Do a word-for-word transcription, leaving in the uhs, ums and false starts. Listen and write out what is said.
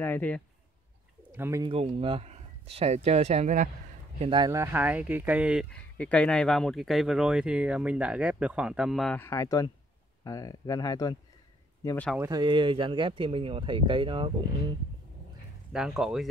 Này thì mình cũng sẽ chờ xem thế nào. Hiện tại là hai cái cây cái cây này và một cái cây vừa rồi thì mình đã ghép được khoảng tầm hai tuần, à, gần hai tuần. Nhưng mà sau cái thời gian ghép thì mình có thấy cây nó cũng đang có cái.